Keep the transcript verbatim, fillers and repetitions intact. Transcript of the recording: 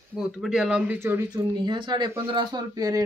बहुत बढ़िया लंबी चौड़ी चुन्नी है, साढ़े पंद्रह सौ रुपये रेट।